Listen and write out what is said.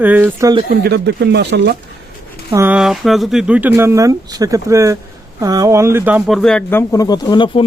Style দেখবেন, getup দেখবেন, মাশাআল্লাহ। আপনারা যদি দুইটা নেন সেক্ষেত্রে অনলি দাম পড়বে একদম, কোনো কথা হবে না। ফোন।